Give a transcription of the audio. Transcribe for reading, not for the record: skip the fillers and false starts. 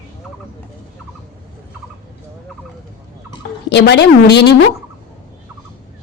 এবারে মুড়িয়ে নিব।